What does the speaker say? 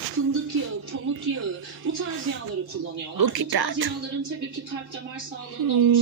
Fındık yağı, pamuk yağı, bu tarz yağları kullanıyorlar. Bu tarz yağların tabii ki kalp damar sağlığına